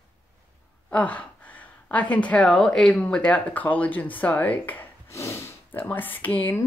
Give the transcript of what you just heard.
Oh, I can tell even without the collagen soak that my skin